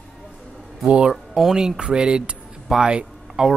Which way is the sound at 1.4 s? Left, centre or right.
Centre.